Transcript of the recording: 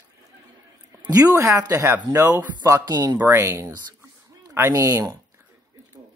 You have to have no fucking brains. I mean,